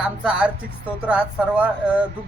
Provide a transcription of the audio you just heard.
आमचा आर्थिक स्तोत्र हा सर्व.